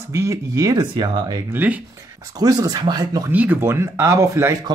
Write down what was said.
Wie jedes Jahr eigentlich. Was Größeres haben wir halt noch nie gewonnen, aber vielleicht kommt